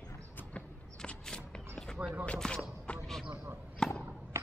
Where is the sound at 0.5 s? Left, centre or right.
Centre.